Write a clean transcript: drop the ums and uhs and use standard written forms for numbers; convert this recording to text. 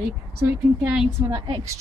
so it can gain some of that extra.